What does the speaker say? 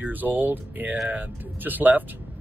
Years old and just left.